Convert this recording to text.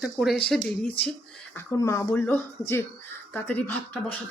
করে এসে বেরিয়েছি। এখন মা বলল যে তাড়াতাড়ি ভাতটা বসাতে।